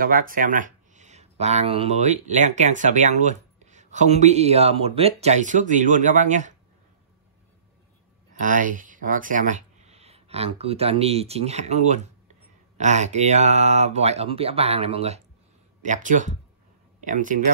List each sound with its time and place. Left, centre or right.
0.0 s speech: right
8.4 s speech: right